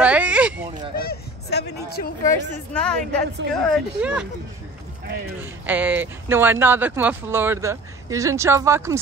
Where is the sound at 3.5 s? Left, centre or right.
Centre.